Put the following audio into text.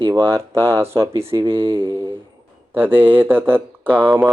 వార్తా స్వపి శివే. తదేతత్కామ.